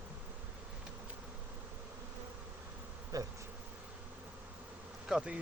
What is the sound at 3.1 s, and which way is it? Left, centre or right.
Bee, right.